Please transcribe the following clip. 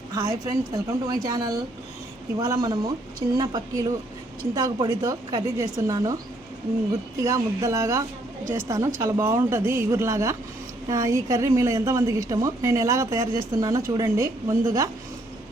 Hi friends, welcome to my channel. ఇవాళ మనము చిన్న పక్కీలు చింతాకు పొడితో కర్రీ చేస్తున్నాను. గుత్తిగా ముద్దలాగా చేస్తాను, చాలా బాగుంటుంది ఇగురులాగా. ఈ కర్రీ మీలో ఎంతమందికి ఇష్టమో, నేను ఎలాగ తయారు చేస్తున్నానో చూడండి. ముందుగా